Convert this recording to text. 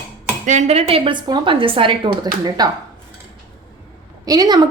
2.5 table spoon പഞ്ചസാര ഇട്ട് കൊടുത്തിട്ടുണ്ട് കേട്ടോ. ഇനി നമുക്ക്